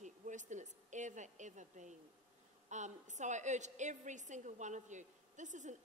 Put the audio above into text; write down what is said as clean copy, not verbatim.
Worse than it's ever, ever been. So I urge every single one of you, this is an